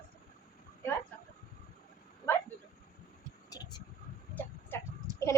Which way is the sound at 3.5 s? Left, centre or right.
Centre.